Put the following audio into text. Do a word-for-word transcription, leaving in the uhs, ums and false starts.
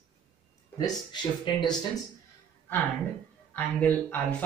This shift in distance and angle alpha.